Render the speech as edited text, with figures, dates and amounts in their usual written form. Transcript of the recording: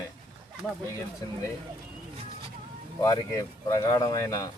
మిగిల్చింది. వారికి ప్రగాఢమైన.